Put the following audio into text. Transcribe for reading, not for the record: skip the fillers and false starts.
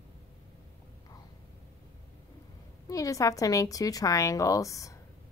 You just have to make two triangles.